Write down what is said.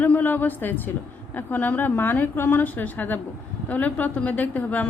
এলোমেলো অবস্থায় ছিল। এখন আমরা মানের ক্রমানুসারে সাজাবো। তাহলে প্রথমে দেখতে হবে।